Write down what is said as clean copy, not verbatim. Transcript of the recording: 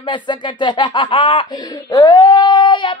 Hey,